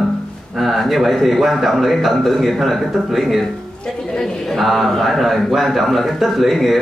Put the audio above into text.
Như vậy thì quan trọng là cái cận tử nghiệp hay là cái tích lũy nghiệp? Phải rồi, quan trọng là cái tích lũy nghiệp.